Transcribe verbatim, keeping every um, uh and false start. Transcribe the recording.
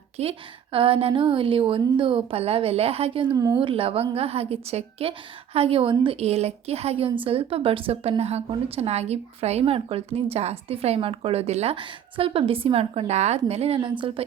ಹಾಕಿ ನಾನು ಇಲ್ಲಿ ಒಂದು ಪಲಾವ್ ಎಲೆ, ಹಾಗೆ ಒಂದು ಮೂರು ಲವಂಗ, ಹಾಗೆ ಚಕ್ಕೆ, ಹಾಗೆ ಒಂದು ಏಲಕ್ಕಿ, ಹಾಗೆ ಒಂದು ಸ್ವಲ್ಪ ಬಡ್ಸೊಪ್ಪನ್ನು ಹಾಕ್ಕೊಂಡು ಚೆನ್ನಾಗಿ ಫ್ರೈ ಮಾಡ್ಕೊಳ್ತೀನಿ. ಜಾಸ್ತಿ ಫ್ರೈ ಮಾಡ್ಕೊಳ್ಳೋದಿಲ್ಲ, ಸ್ವಲ್ಪ ಬಿಸಿ ಮಾಡ್ಕೊಂಡಾದಮೇಲೆ ನಾನೊಂದು ಸ್ವಲ್ಪ.